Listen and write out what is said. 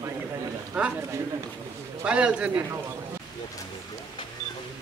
पाइहाल्छ नि।